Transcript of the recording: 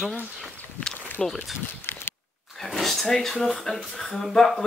Love it. Het is tijd voor nog een gebak.